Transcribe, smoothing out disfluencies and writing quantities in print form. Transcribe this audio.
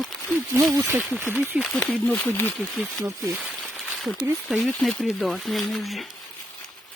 Знову ж таки, кудись їх потрібно подіти, ці снопи, котрі стають непридатними вже.